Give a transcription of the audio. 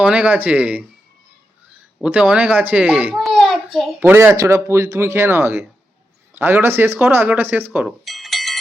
অনেক আছে, ওতে অনেক আছে। পড়ে যাচ্ছে ওটা, তুমি খেয়ে নাও আগে। আগে ওটা শেষ করো, আগে ওটা শেষ করো।